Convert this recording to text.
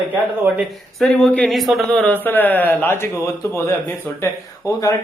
கேட்டதை உடனே சரி ஓகே நீ சொல்றது ஒரு வருஷத்துல லாஜிக் ஒத்து போகுது அப்படின்னு சொல்லிட்டு ஓ கரெக்ட்.